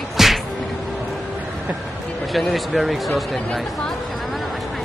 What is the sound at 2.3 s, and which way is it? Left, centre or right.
Speech, centre.